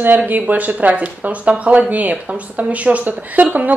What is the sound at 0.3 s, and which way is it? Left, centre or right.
Speech, right.